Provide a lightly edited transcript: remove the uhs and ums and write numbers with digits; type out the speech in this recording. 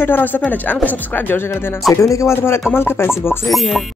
Set हो रहा उससे पहले चैनल को सब्सक्राइब जरूर से कर देना। सेट होने के बाद हमारा कमाल का pencil box ready है।